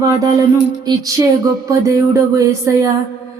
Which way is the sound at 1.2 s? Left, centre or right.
Centre.